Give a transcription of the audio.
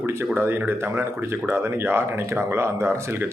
குடிக்கக்கூடாது, என்னுடைய தமிழன் குடிக்கக்கூடாதுன்னு யார் நினைக்கிறாங்களோ அந்த அரசியல் கட்சி.